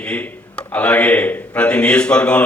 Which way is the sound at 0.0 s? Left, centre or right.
Centre.